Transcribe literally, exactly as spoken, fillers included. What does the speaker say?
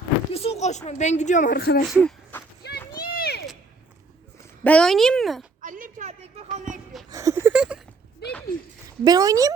Yusuf koşma. Ben gidiyorum arkadaşlar. Ya niye? Ben oynayayım mı? Annem çağırdı, ekmek almaya gidiyor. Ben oynayayım.